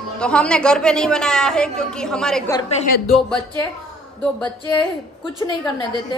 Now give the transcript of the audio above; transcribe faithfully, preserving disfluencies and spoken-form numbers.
तो हमने घर पे नहीं बनाया है क्योंकि हमारे घर पे है दो बच्चे, दो बच्चे कुछ नहीं करने देते।